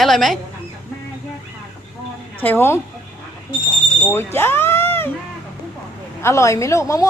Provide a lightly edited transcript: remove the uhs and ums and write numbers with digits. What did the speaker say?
อร่อยไหม ไชหง โอ้ยจ้า อร่อยไหมลูกมะม่วง